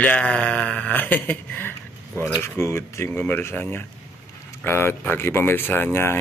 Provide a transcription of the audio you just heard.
Ya, bonus kucing pemirsanya. Bagi pemirsanya.